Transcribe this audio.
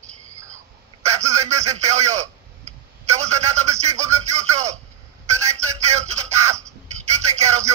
That is a mission failure. There was another machine from the future. Then I sent here to the past to take care of you.